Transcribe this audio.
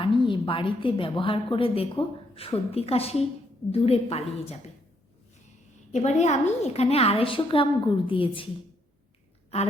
বানিয়ে বাড়িতে ব্যবহার করে দেখো, সর্দি কাশি দূরে পালিয়ে যাবে। এবারে আমি এখানে 250 গ্রাম গুড় দিয়েছি।